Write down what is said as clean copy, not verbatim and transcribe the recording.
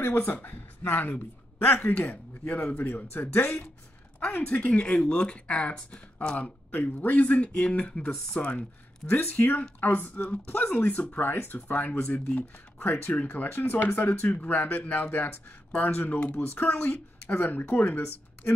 Hey, what's up? It's Newbie, back again with yet another video. And today, I am taking a look at A Raisin in the Sun. This here, I was pleasantly surprised to find was in the Criterion Collection, so I decided to grab it now that Barnes & Noble is currently, as I'm recording this, in